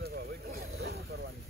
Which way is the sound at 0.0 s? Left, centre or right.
Right.